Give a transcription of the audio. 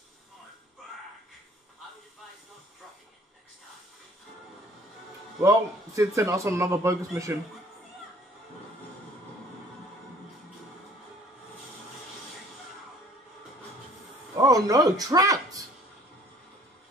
I'm back. I would advise not dropping it next time. Well, Cid sent us on another bogus mission. Oh no, trapped!